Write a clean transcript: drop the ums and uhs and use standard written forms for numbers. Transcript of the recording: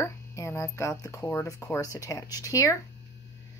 And I've got the cord, of course, attached here.